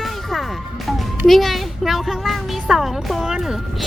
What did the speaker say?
ค่ะ นี่ไง เงาข้างล่างมีสองคน